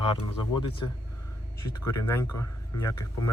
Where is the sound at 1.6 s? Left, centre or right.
Left.